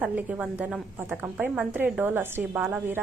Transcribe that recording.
తల్లికి వందనం పథకంపై మంత్రి డోలా శ్రీ బాలవీర.